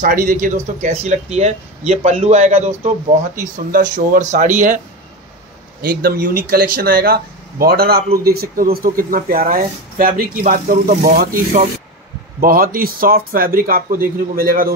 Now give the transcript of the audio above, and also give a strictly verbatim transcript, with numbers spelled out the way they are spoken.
साड़ी देखिए दोस्तों कैसी लगती है। ये पल्लू आएगा दोस्तों, बहुत ही सुंदर शोवर साड़ी है, एकदम यूनिक कलेक्शन आएगा। बॉर्डर आप लोग देख सकते हो दोस्तों कितना प्यारा है। फैब्रिक की बात करूं तो बहुत ही सॉफ्ट बहुत ही सॉफ्ट फैब्रिक आपको देखने को मिलेगा दोस्तों।